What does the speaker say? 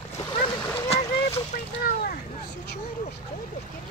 Мама, я рыбу поймала. Ну все, чего орешь, чего орешь?